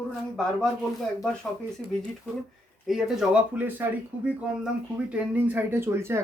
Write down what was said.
করুন। আমি বারবার বলবো, একবার শপে এসে ভিজিট করুন। এই একটা জবা ফুলের শাড়ি, খুবই কম দাম, খুবই ট্রেন্ডিং শাড়িটা চলছে।